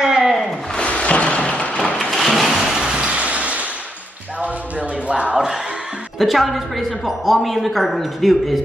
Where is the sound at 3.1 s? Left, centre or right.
Right.